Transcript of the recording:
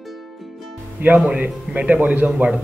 यामुळे मेटॅबॉलिझम वाढतो.